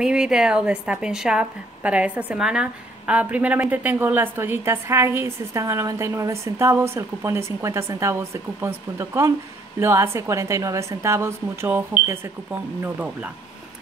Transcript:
Mi video de Stop and Shop para esta semana. Primeramente tengo las toallitas Huggies, están a 99 centavos. El cupón de 50 centavos de coupons.com lo hace 49 centavos. Mucho ojo que ese cupón no dobla.